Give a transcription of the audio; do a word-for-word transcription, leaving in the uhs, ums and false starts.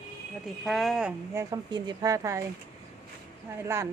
สวัสดีค่ะยายคำปีนสิพาไทย ไทยร้าน